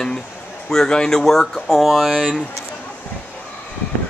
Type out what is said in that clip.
We're going to work on.